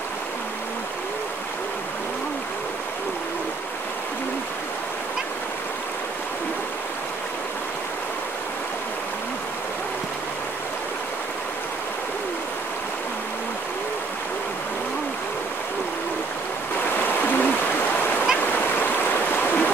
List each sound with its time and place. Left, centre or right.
17.0 s stream: left